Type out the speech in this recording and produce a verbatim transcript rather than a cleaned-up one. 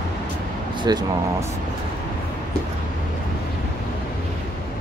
失礼します。